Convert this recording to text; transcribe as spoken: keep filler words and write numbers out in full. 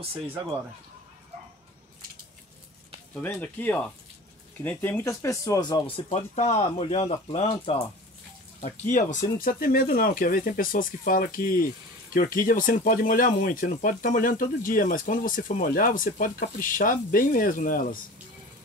Vocês agora. Tá vendo aqui, ó? Que nem tem muitas pessoas, ó. Você pode tá molhando a planta, ó. Aqui, ó, você não precisa ter medo não, que às vezes tem pessoas que falam que, que orquídea você não pode molhar muito. Você não pode tá molhando todo dia, mas quando você for molhar, você pode caprichar bem mesmo nelas.